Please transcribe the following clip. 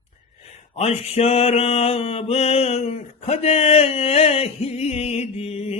Aşk şarabı kadehidir.